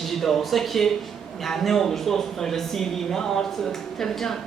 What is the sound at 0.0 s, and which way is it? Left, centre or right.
Speech, centre.